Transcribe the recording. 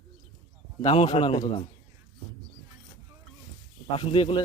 দামও সোনার মতো দাম। বাসন্তী এগুলো।